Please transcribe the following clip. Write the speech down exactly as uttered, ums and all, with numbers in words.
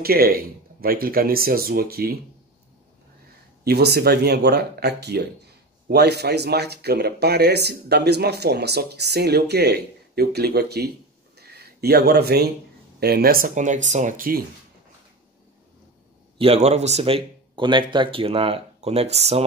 Q R. Vai clicar nesse azul aqui. E você vai vir agora aqui, ó. Wi-Fi Smart Camera. Parece da mesma forma, só que sem ler o Q R. Eu clico aqui. E agora vem é, nessa conexão aqui. E agora você vai conectar aqui, ó, na conexão.